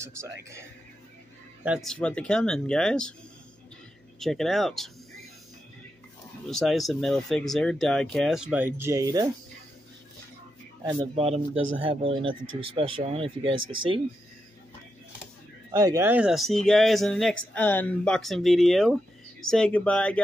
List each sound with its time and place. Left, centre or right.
0.0 s speech: centre
1.6 s speech: centre
4.2 s speech: centre
6.4 s speech: centre
11.1 s speech: right
15.7 s speech: centre